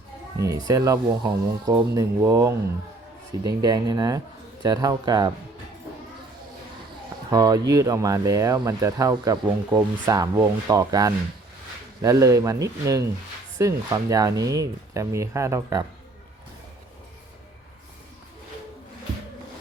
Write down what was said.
นี่เส้นรอบวงของวงกลม 1 วง สีแดงๆเนี่ยนะ จะเท่ากับ พอยืดออกมาแล้วมันจะเท่ากับวงกลม 3 วงต่อกัน และเลยมานิดนึง ซึ่งความยาวนี้จะมีค่าเท่ากับ